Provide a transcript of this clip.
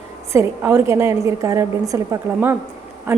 சரி, அவருக்கு என்ன எழுதியிருக்காரு அப்படின்னு சொல்லி பார்க்கலாமா?